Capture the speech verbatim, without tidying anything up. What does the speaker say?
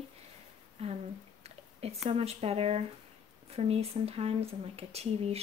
Um, it's so much better for me sometimes than like a T V